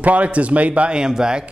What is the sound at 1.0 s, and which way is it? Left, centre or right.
Speech, centre.